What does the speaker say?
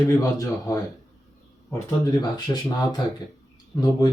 বিভাজ্য হয়, অর্থাৎ যদি ভাগশেষ না থাকে, 90।